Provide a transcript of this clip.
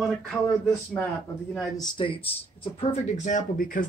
Want to color this map of the United States. It's a perfect example because